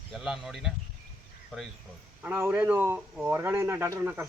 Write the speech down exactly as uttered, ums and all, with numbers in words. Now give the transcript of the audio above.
ಎಲ್ಲ ನೋಡಿನೇ ಪ್ರೈಸ್ ಕೊಡೋದು. ಅಣ್ಣ, ಅವರೇನು ಹೊರಗಡೆಯಿಂದ ಡಾಕ್ಟರ್ನ.